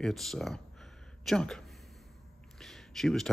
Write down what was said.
It's junk. She was